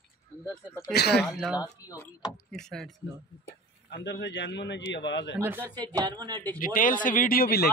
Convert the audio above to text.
अंदर से पता नहीं लाल की होगी। इस साइड से। अंदर से जेन्युइन है जी, आवाज़ है। अंदर से जेन्युइन है। डिटेल से वीडियो भी।